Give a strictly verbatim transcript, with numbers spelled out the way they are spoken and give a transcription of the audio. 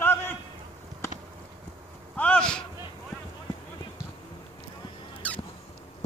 David! Ab!